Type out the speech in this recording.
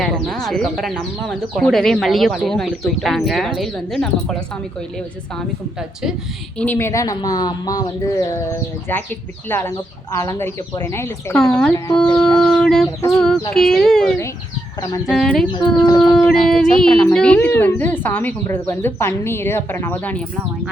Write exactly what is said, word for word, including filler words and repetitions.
அதுக்கப்புறம் நம்ம வந்து கூடவே மல்லிகைப்பூவும் கொடுத்து விட்டாங்க. வளையல் வந்து நம்ம குலசாமி கோயிலே வச்சு சாமி கும்பிட்டாச்சு. இனிமே தான் நம்ம அம்மா வந்து ஜாக்கெட் வீட்டில் அலங்க அலங்கரிக்க போகிறேன்னா இல்லை கால் போன போக்கில் அப்புறம் மஞ்சள் அப்புறம் நம்ம வீட்டுக்கு வந்து சாமி கும்பிட்றதுக்கு வந்து பன்னீர் அப்புறம் நவதானியம்லாம் வாங்கி.